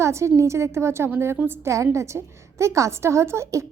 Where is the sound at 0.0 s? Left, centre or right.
Right.